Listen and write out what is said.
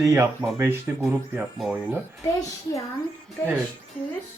Yapma, beşli grup yapma oyunu. 5 yan, 5 düz.